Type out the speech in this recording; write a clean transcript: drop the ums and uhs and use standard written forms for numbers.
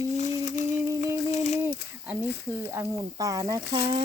นี่นี่นี่นี่นี่อันนี้คือองุ่นป่านะคะ